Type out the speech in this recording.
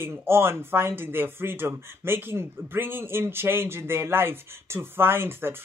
On finding their freedom, bringing in change in their life to find that.